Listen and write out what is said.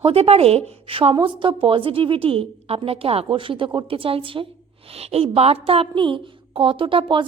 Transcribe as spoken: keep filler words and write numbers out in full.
হতে পারে সমস্ত পজিটিভিটি আপনাকে আকর্ষিত করতে চাইছে। এই বার্তা আপনি কতটা।